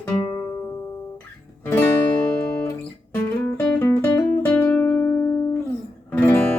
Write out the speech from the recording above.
(no speech)